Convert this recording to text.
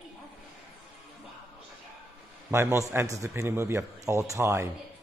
My most anticipated movie of all time.